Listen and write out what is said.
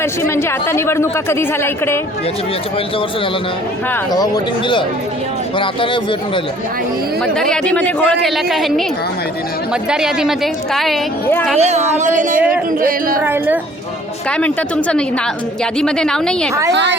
वर्षी म्हणजे आता निवडणुका कधी झाल्या इकडे? याच्या पहिल्याच्या वर्ष झालं ना, तेव्हा वोटिंग दिलं, पण आता नाही भेटून राहिलं. मतदार यादीमध्ये घोळ केला का ह्यांनी? का माहिती नाही. मतदार यादीमध्ये काय आहे? काय म्हणतात, तुमचं यादीमध्ये नाव नाही आहे का?